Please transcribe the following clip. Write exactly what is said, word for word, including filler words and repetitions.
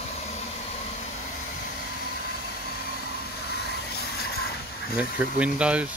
Electric windows.